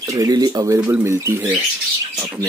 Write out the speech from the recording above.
Readily available मिलती है अपने।